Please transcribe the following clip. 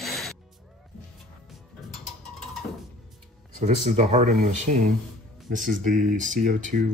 So this is the heart of the machine. This is the CO2